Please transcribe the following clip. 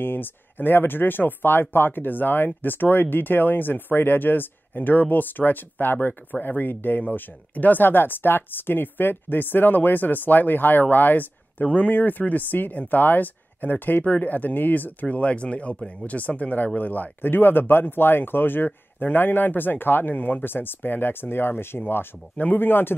Jeans, and they have a traditional 5-pocket design, destroyed detailings and frayed edges, and durable stretch fabric for everyday motion. It does have that stacked skinny fit. They sit on the waist at a slightly higher rise. They're roomier through the seat and thighs, and they're tapered at the knees through the legs in the opening, which is something that I really like. They do have the button fly enclosure. They're 99% cotton and 1% spandex, and they are machine washable. Now moving on to